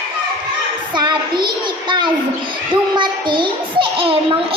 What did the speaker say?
Sabi ni Paz, dumating si Emang.